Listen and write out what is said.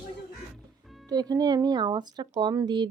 তো এখানে আমি আওয়াজটা কম দিয়ে।